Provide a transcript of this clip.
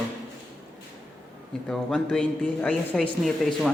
Ito, 120. Ay, ang size nito is